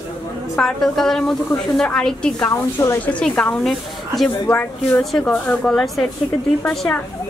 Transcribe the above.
Purple কালারের মধ্যে খুব সুন্দর আরেকটি গাউন চলে এসেছে। এই গাউনের যে ওয়ার্কটি রয়েছে গলার সাইড থেকে দুই পাশে।